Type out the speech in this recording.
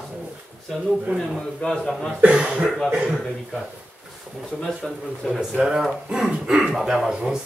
Să nu punem gazda noastră într-o situație delicată. Mulțumesc pentru înțelegere. Bună seara! Abia am ajuns.